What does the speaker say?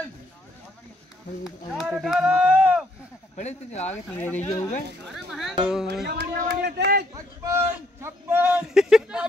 बड़े तो आगे नहीं रही हो गए। 55 56।